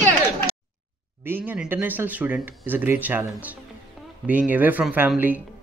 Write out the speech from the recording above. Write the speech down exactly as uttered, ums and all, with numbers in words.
Being an international student is a great challenge. Being away from family.